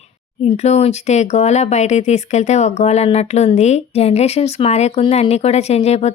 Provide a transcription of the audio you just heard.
ఇంట్లో ఉంచితే గోల, బయటకు తీసుకెళ్తే ఒక గోల అన్నట్లుంది. జనరేషన్స్ మారే కొంది అన్ని కూడా చేంజ్ అయిపోతున్నాయి.